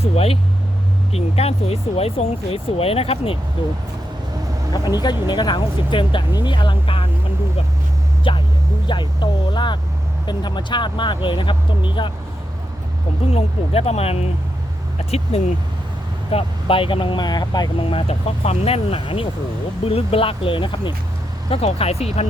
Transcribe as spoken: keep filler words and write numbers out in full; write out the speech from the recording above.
สวยๆ กิ่งก้านสวยๆทรงสวยๆนะครับนี่ดู ครับอันนี้ก็อยู่ในกระถาง หกสิบ เซนแต่อันนี้นี่อลังการมันดูแบบใหญ่ดูใหญ่โตรากเป็นธรรมชาติมากเลยนะครับต้นนี้ก็ ผมเพิ่งลงปลูกได้ประมาณ อาทิตย์หนึ่ง ก็ใบกำลังมาครับใบกำลังมาแต่ก็ความแน่นหนานี่โอ้โหบึลึกบลักเลยนะครับนี่ ก็ขอขาย สี่พัน